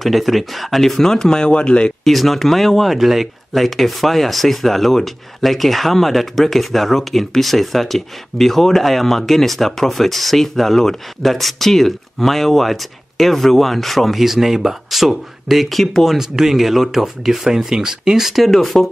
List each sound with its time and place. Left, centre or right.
0.0 s speech: centre; by 2.0 s left
2.0 s speech: centre
16.2 s speech: centre
18.5 s speech: centre